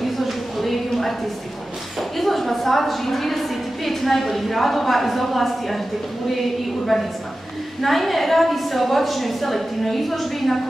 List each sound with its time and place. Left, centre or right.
0.0 s a sound: centre
2.0 s a woman's voice: centre
6.9 s a woman's voice: centre